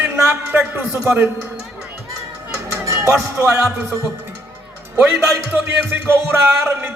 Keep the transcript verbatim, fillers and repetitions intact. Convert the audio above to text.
নাকটা একটু উঁচু করেন, কষ্ট হয় হাত উঁচু করতে। ওই দায়িত্ব দিয়েছি গৌরার।